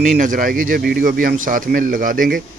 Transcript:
नहीं नजर आएगी। ये वीडियो भी हम साथ में लगा देंगे।